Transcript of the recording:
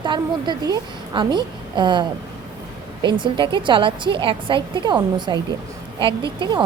তার মধ্যে দিয়ে আমি পেন্সিলটাকে চালাচ্ছি এক সাইড থেকে অন্য সাইডে, একদিক থেকে।